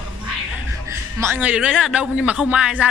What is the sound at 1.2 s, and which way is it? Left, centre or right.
A man's voice, centre.